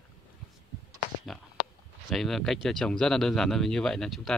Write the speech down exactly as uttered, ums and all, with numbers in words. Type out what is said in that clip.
Đó. Đấy là cách trồng rất là đơn giản thôi. Như vậy là chúng ta.